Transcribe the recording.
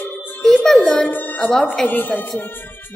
People learn about agriculture.